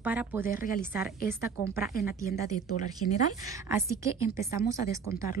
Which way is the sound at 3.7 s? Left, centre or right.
Centre.